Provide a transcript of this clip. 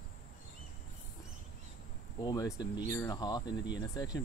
Almost a meter and a half into the intersection.